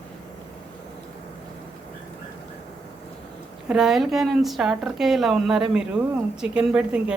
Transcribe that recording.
Royal క్యానిన్ స్టార్టర్కే ఇలా ఉన్నారే మీరు, చికెన్ పెడితే ఇంకా.